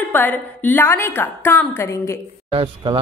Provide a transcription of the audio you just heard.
पर लाने का काम करेंगे। कला।